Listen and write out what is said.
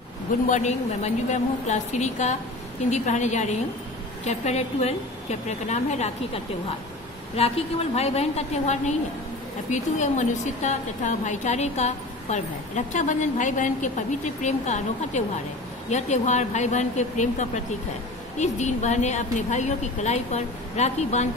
Good morning, मैं Manju ma'am हूँ। Class 3 का हिंदी पढ़ाने जा रही हूँ। चैप्टर है 12। चैप्टर का नाम है राखी का त्यौहार। राखी केवल भाई बहन का त्यौहार नहीं है, अपितु यह मनुष्यता तथा भाईचारे का पर्व है। रक्षाबंधन भाई बहन के पवित्र प्रेम का अनोखा त्यौहार है। यह त्यौहार भाई बहन के प्रेम का प्रतीक है। इस दिन बहनें अपने भाइयों की कलाई पर राखी बांध।